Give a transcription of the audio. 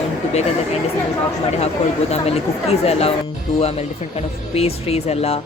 ಉಂಟು. ಬೇಕಾದ ಕ್ಯಾಂಡೀಸ್ ನೀವು ಪ್ಯಾಕ್ ಮಾಡಿ ಹಾಕ್ಕೊಳ್ಬೋದು. ಆಮೇಲೆ ಕುಕ್ಕೀಸ್ ಎಲ್ಲ ಉಂಟು. ಆಮೇಲೆ different kind of pastries ಎಲ್ಲ.